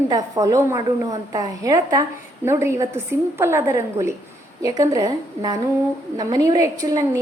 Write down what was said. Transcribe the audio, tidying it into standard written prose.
Follow ಮಾಡೋಣ ಅಂತ ಹೇಳ್ತಾ ನೋಡ್ರಿ, ಇವತ್ತು ಸಿಂಪಲ್ ಆದ ರಂಗೋಲಿ. ಯಾಕಂದ್ರೆ ನಾನು ನಮ್ಮ ಮನೆಯವರೇ ಆ್ಯಕ್ಚುಲಿ ನಂಗೆ.